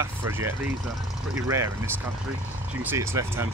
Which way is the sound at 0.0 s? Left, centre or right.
Centre.